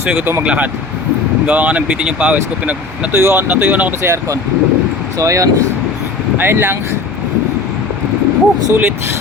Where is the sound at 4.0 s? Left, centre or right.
Right.